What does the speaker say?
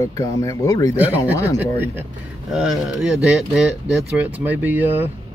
Comment. We'll read that online for you. Yeah, death threats may be.